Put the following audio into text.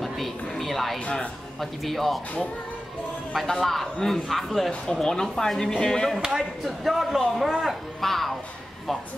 กติไม่มีอะไร พอ GPA ออกปุ๊บไปตลาดพักเลย โอ้โห น้องปาย GPA โอ้น้องปายสุดยอดหล่อมาก เปล่าบอก